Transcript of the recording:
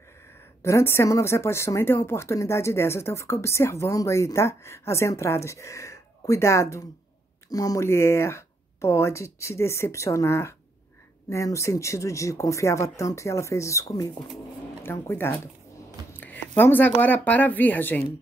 Durante a semana você pode também ter uma oportunidade dessa, então fica observando aí, tá? As entradas. Cuidado, uma mulher pode te decepcionar, né? No sentido de confiava tanto e ela fez isso comigo. Então, cuidado. Vamos agora para a Virgem.